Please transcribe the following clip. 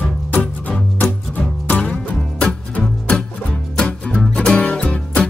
(no speech)